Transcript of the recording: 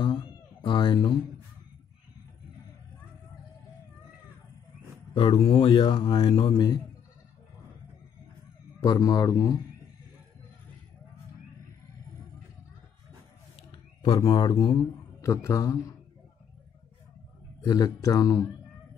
आयनों, अणुओं या आयनों में परमाणुओं तथा इलेक्ट्रॉनों।